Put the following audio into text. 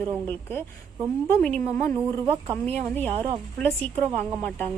உங்களுக்கு. ரொம்ப மினிமமாக 100 ரூபா கம்மியாக வந்து யாரும் அவ்வளோ சீக்கிரம் வாங்க மாட்டாங்க.